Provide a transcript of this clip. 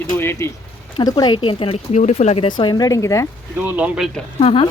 ಇದು 80. ಅದು ಕೂಡ 80 ಅಂತೆ ನೋಡಿ, ಬ್ಯೂಟಿಫುಲ್ ಆಗಿದೆ. ಸೊ ಎಂಬ್ರಾಯ್ಡಿಂಗ್ ಇದೆ. ಇದು ಲಾಂಗ್ ಬೆಲ್ಟ್. ಹಾಂ ಹಾಂ.